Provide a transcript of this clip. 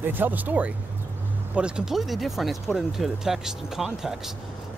They tell the story, but it's completely different. It's put into the text and context.